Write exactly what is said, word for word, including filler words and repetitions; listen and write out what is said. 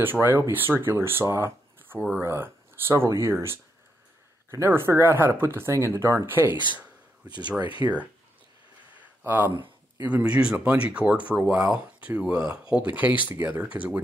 This Ryobi circular saw for uh, several years. Could never figure out how to put the thing in the darn case, which is right here. Um, even was using a bungee cord for a while to uh, hold the case together because it wouldn't.